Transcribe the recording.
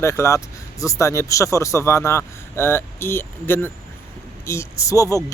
lat zostanie przeforsowana i słowo